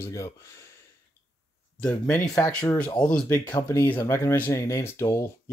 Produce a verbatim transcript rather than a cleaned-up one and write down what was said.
Ago. The manufacturers, all those big companies, I'm not gonna mention any names, Dole,